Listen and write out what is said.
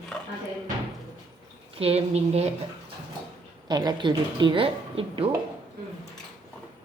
ചേമ്പിന്റെ ഇല ചുരുട്ടിയത് ഇട്ടു.